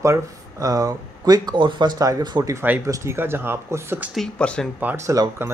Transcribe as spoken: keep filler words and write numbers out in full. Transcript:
पर क्विक और first target forty five plus T का, जहां आपको sixty percent part sell out करना।